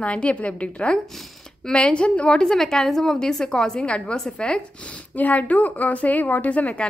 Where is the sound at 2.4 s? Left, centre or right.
Centre.